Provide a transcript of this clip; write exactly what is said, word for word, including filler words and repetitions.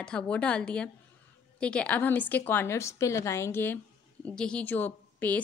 था वो डाल दिया, ठीक है। अब हम इसके कॉर्नर्स पे लगाएंगे यही जो पेस्ट।